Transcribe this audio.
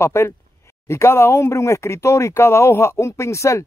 papel, y cada hombre un escritor y cada hoja un pincel.